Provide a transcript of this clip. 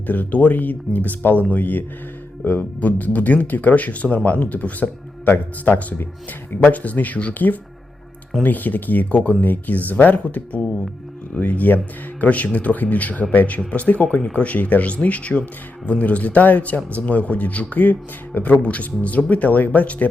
Території, ніби спаленої будинків. Коротше, все нормально. Ну, типу, все так собі. Як бачите, знищив жуків. У них є такі кокони, які зверху, типу, є. Коротше, в них трохи більше хп, ніж в простих коконів. Коротше, я їх теж знищую. Вони розлітаються, за мною ходять жуки, пробують щось мені зробити, але, як бачите, я